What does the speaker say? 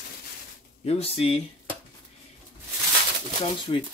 You see, it comes with